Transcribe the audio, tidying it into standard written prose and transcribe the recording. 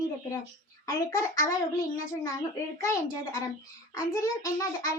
பிற. அழுக்காறு அவாவுகள் என்ன சொன்னாங்க? இழுக்கா என்றது அறம். அஞ்சறிவும் என்னாது அறம்.